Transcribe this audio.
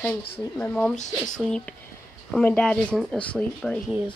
Trying to sleep. My mom's asleep. Well, my dad isn't asleep, but he is.